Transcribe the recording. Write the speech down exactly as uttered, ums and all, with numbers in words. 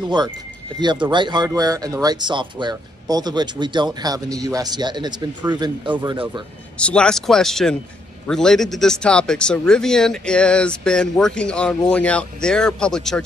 Work if you have the right hardware and the right software, both of which we don't have in the U S yet, and it's been proven over and over. So last question related to this topic. So Rivian has been working on rolling out their public charging.